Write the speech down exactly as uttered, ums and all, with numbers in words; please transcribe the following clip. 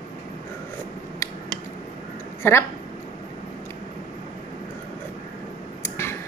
Sarap.